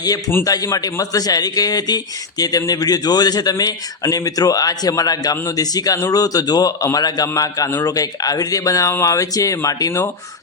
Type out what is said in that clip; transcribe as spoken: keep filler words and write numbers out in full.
એ ફૂમતાજી માટે મસ્ત શાયરી કહી હતી, તે તેમને વિડીયો જોયો હશે તમે. અને મિત્રો, આ છે અમારા ગામનો દેશી કાનુડો. તો જો, અમારા ગામમાં કાનુડો કંઈક આવી રીતે બનાવવામાં આવે છે માટીનો.